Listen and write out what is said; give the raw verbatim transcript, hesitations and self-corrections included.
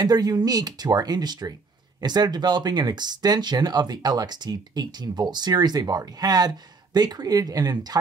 And they're unique to our industry. Instead of developing an extension of the L X T eighteen volt series they've already had, they created an entire